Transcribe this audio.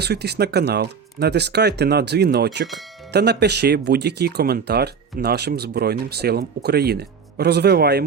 Підписуйтесь на канал, натискайте на дзвіночок та напиши будь-який коментар нашим Збройним силам України. Розвиваємо.